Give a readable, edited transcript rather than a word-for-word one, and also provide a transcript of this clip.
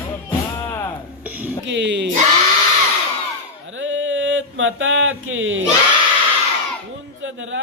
की भारत माता की. उंच धरा.